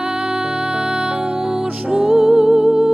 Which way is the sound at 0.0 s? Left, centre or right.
Centre.